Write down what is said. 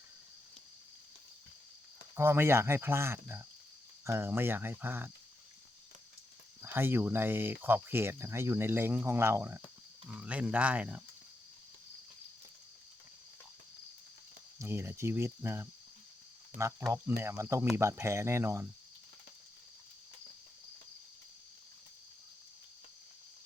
ก็ไม่อยากให้พลาดนะ ไม่อยากให้พลาด ให้อยู่ในขอบเขตนะให้อยู่ในเล้งของเรานะ เล่นได้นะ นี่แหละชีวิตนะครับ นักรบเนี่ยมันต้องมีบาดแผลแน่นอน